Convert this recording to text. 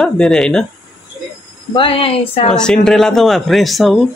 धेरै होइन। सिन्ड्रेला त उहाँ फ्रेस छ ऊ।